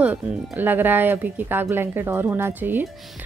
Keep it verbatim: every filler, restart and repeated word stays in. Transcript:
लग रहा है अभी कि एक ब्लैंकेट और होना चाहिए।